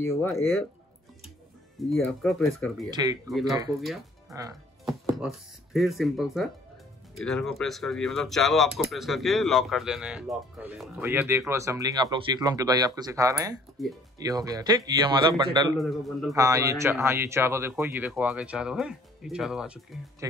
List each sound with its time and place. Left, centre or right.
0.0 s speech: centre
1.9 s speech: centre
4.3 s speech: centre
4.8 s speech: centre
13.8 s speech: centre
14.1 s speech: centre
15.8 s speech: centre
16.3 s speech: centre